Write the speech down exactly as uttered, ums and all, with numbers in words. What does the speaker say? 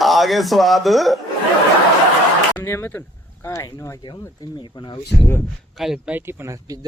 આગે સ્વાદ. અમને એમ હતું ને કાંઈ ન વાગે. હું તમે પણ આ વિચાર, કાલે પાર્ટી પણ.